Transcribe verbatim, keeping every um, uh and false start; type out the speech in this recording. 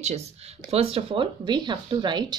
First of all, we have to write.